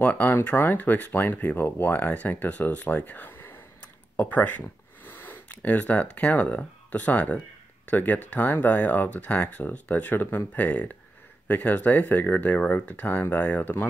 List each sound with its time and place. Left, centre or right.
0.0 s speech: left